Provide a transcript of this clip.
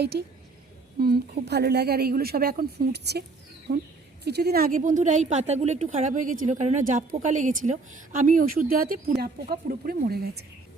খুব ভালো লাগে। আর এইগুলো সব এখন ফুটছে। এখন কিছুদিন আগে বন্ধুরা এই পাতাগুলো একটু খারাপ হয়ে গেছিলো, কেননা জাপ পোকা লেগেছিলো। আমি ওষুধ দেওয়াতে জাপ পোকা পুরোপুরি মরে গেছে।